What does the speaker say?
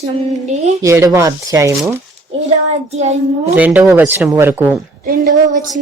నుండి 7వ అధ్యాయము 7వ అధ్యాయము 2వ వచనం వరకు. 2వ వచనం.